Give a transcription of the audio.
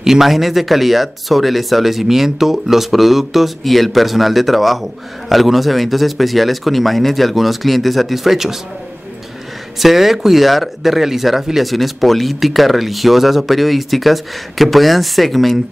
Imágenes de calidad sobre el establecimiento, los productos y el personal de trabajo. Algunos eventos especiales con imágenes de algunos clientes satisfechos. Se debe cuidar de realizar afiliaciones políticas, religiosas o periodísticas que puedan segmentar.